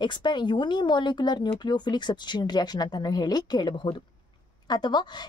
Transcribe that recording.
Explain unimolecular nucleophilic substitution reaction ಅಂತಲೂ ಹೇಳಿ ಕೇಳಬಹುದು. ಅಥವಾ